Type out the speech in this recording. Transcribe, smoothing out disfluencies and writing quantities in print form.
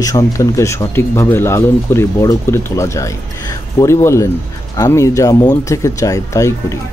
সন্তানকে সঠিকভাবে লালন করে বড় করে তোলা যায়। পরী বললেন, আমি যা মন থেকে চাই তাই করি।